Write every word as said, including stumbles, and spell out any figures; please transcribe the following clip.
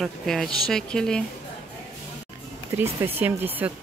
сорок пять шекелей. триста семьдесят.